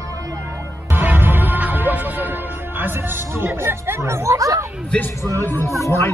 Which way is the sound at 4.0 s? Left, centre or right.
Right.